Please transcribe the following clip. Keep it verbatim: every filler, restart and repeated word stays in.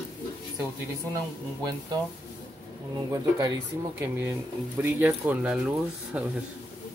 Se utiliza un ungüento, un ungüento carísimo que miren, brilla con la luz. A ver.